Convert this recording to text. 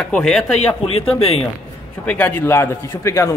Correta e a polia também, ó. Deixa eu pegar de lado aqui, deixa eu pegar no